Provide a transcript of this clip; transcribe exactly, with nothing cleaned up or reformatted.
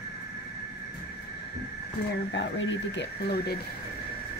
They're about ready to get bloated.